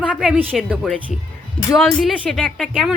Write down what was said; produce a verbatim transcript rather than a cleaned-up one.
ভাপে আমি সেদ্ধ করেছি। জল দিলে সেটা একটা কেমন।